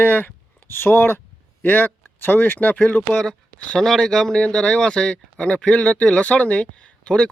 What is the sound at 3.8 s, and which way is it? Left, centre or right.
Speech, centre.